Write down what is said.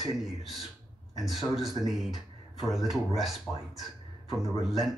Continues, and so does the need for a little respite from the relentless.